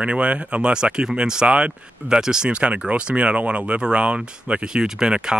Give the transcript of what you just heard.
Anyway, unless I keep them inside. That just seems kind of gross to me, and I don't want to live around like a huge bin of